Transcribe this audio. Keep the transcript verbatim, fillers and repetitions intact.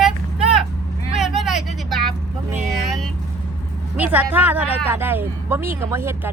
เด้อไม่เห็นไม่ได้จะสิบาปบ่แม่น มีศรัทธาเท่าใดก็ได้บ่มีก็บ่เฮ็ดก็